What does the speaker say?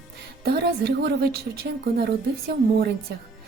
Тарас Григорович Шевченко народився в Моринцях.